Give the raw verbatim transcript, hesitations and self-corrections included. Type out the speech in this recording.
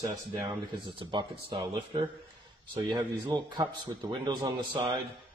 Down because it's a bucket style lifter. So you have these little cups with the windows on the side.